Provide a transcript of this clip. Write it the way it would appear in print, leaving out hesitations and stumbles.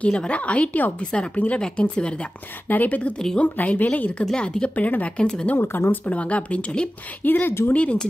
கீழே வர ID officer அப்படிங்கிற வேகன்சி வருது. நிறைய பேருக்கு தெரியும், ரயில்வேல இருக்கிறதுல அதிகப்படியான வேகன்சி வந்து உங்களுக்கு அனௌன்ஸ் பண்ணுவாங்க அப்படின்னு சொல்லி. இதில் ஜூனியர் இன்ஜினியர்.